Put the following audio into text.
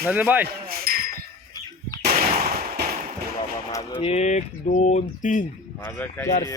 नरेंद्र भाई. अरे बाबा, माझं एक, दोन, तीन, माझं काही चार.